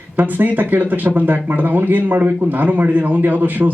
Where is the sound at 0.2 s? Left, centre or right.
Right.